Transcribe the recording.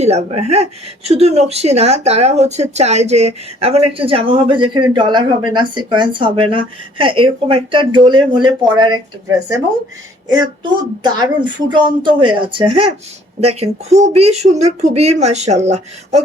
লাভার, হ্যাঁ, শুধু নকশি না, তারা হচ্ছে চায় যে এমন একটা জামা হবে যেখানে ডলার হবে না, সিকোয়েন্স হবে না, হ্যাঁ, এরকম একটা ডোলে মোলে পরার একটা ড্রেস, এবং এত দারুণ ফুটন্ত হয়ে আছে। হ্যাঁ, দেখেন খুবই সুন্দর, খুবই মাশাআল্লাহ।